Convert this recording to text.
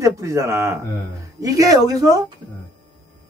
뿌리잖아. 네. 이게 여기서 네.